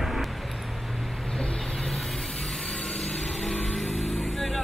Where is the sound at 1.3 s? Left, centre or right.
Centre.